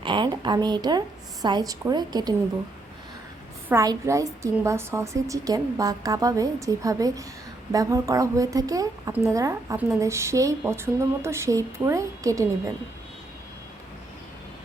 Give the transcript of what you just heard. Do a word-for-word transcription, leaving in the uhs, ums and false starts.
And আমি এটার size করে কেটে নিব। ফ্রাইড রাইস কিংবা সসি চিকেন বা কাবাবে যেভাবে ব্যবহার করা হয়ে থাকে, আপনারা আপনাদের সেই পছন্দ মতো শেপ করে কেটে নেবেন।